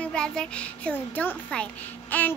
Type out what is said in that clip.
My brother so we don't fight. And